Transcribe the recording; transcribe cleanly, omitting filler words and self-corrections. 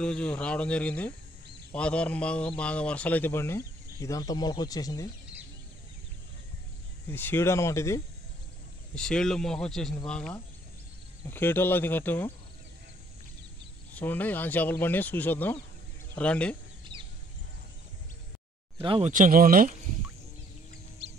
రోజు రావడం జరిగింది. వాతావరణం బాగా బాగా వర్షాలు అయితే పడినాయి. ఇదంతా మొలకొచ్చేసింది. ఇది షేడ్ అనమాట. ఇది ఈ షేడ్లో మొలకొచ్చేసింది బాగా. కేటల్లో అయితే కట్టాము చూడండి. ఆ చేపల బండి చూసొద్దాం రండి. రా వచ్చాం చూడండి.